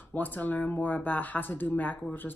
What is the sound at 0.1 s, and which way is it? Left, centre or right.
Speech, left.